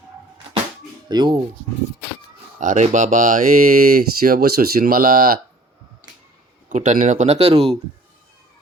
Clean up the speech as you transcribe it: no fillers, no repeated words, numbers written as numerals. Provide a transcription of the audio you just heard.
अयो, अरे बाबा, ए शिवा बसवशील मला, कुटाने नको ना करू.